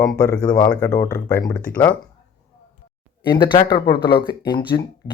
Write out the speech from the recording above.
Bumper இருக்குது, வாழைக்காட்டு ஓட்டுறதுக்கு பயன்படுத்திக்கலாம். இந்த டிராக்டர் பொறுத்தளவுக்கு இன்ஜின்,